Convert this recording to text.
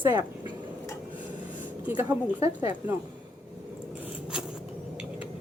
แซ่บ กินกับผักบุ้งแซ่บๆ พี่น้อง